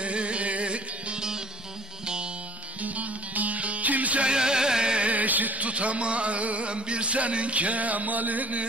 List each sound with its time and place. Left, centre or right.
0.0 s music: right
2.8 s music: right
4.4 s music: right
5.1 s music: right
5.7 s music: right